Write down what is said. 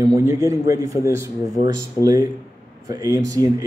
And when you're getting ready for this reverse split for AMC and